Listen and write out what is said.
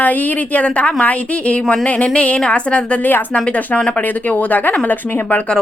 ಈ ರೀತಿಯಾದಂತಹ ಮಾಹಿತಿ ಈ ಮೊನ್ನೆ ನಿನ್ನೆ ಏನು ಹಾಸನದಲ್ಲಿ ಹಾಸನಾಂಬೆ ದರ್ಶನವನ್ನು ಪಡೆಯೋದಕ್ಕೆ ಹೋದಾಗ ನಮ್ಮ ಲಕ್ಷ್ಮೀ ಹೆಬ್ಬಾಳ್ಕರ್.